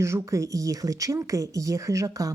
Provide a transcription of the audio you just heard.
Жуки і їх личинки є хижаками.